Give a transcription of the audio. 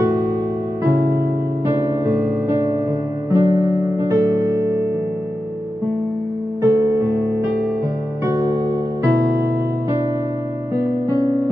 (no speech)